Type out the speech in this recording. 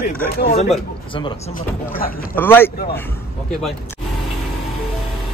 December. അപ്പൊ by. Okay, bye.